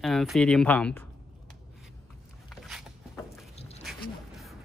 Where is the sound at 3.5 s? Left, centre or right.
Left.